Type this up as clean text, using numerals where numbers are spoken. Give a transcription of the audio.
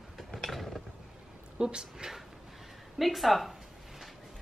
Ups. Mixer.